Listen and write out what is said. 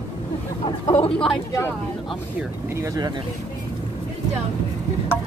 Oh my god. I'm here, and you guys are down there. Joke.